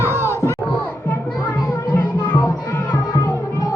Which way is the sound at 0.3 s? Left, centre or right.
Left.